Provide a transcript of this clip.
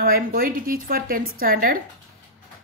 Now I am going to teach for 10th standard.